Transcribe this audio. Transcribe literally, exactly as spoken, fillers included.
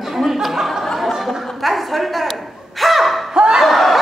가늘게. 다시 저를 따라. 하!